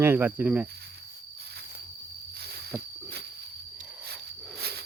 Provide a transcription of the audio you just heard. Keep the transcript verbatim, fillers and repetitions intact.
Ngai bat ni me.